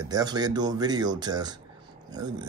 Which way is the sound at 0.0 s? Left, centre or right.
Centre.